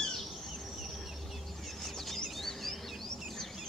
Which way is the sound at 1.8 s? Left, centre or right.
Centre.